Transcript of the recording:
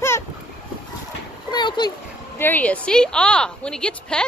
Pet. Come here, Oakley. There he is. See? Ah, when he gets pet,